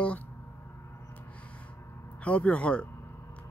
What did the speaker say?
Help your heart.